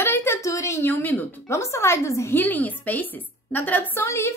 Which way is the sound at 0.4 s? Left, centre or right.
Left.